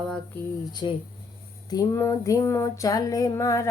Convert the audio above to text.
કી છે. ધીમો ધીમો ચાલે મારા.